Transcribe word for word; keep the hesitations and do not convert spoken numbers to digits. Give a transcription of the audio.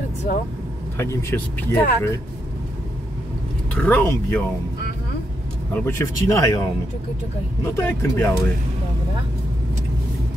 Bardzo. Tak im się spieszy. Tak. Trąbią. Mhm. Albo się wcinają. Czekaj, czekaj. No tak jak ten biały. Dobra.